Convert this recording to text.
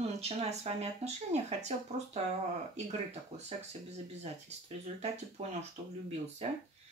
Начиная с вами отношения, хотел просто игры такой, секса без обязательств. В результате понял, что влюбился.